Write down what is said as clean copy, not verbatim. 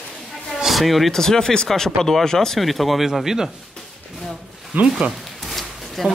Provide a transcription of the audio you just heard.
Senhorita, você já fez caixa pra doar já, senhorita, alguma vez na vida? Não. Nunca?